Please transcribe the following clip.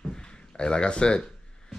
Hey, like I said,